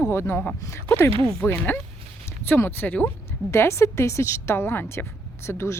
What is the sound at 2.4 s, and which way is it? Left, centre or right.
Speech, left.